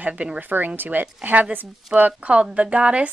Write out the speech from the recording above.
Have been referring to it. I have this book called The Goddess.